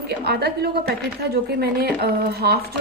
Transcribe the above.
आधा किलो का पैकेट था जो कि मैंने हाफ जो।